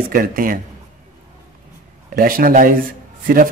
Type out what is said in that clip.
करते हैं। रैशनलाइज सिर्फ।